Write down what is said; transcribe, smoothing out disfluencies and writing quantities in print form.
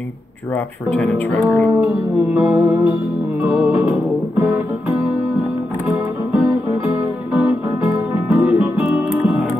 Dropped for a 10-inch record. No, no. I